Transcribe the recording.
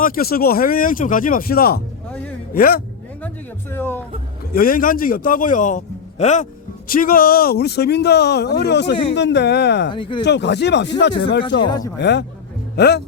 아껴 쓰고 해외여행 좀 가지 맙시다. 아, 예. 예? 여행 간 적이 없어요. 여행 간 적이 없다고요. 예? 지금 우리 서민들 어려워서 힘든데 아니, 그래, 좀 가지 맙시다 이런 데서까지 제발 좀. 일하지 마요. 예? 예?